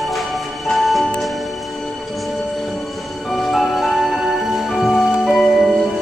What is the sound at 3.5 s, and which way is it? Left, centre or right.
Music, centre.